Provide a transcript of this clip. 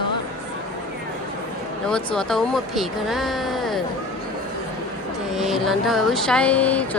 Lawv ua txuas tau muaj phim kawg na. Ces los nrog wb saib txuas.